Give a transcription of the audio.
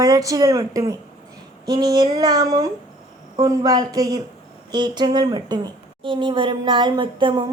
வளர்ச்சிகள் மட்டுமே. இனி எல்லாமும் உன் வாழ்க்கையில் ஏற்றங்கள் மட்டுமே. இனி வரும் நாள் மொத்தமும்.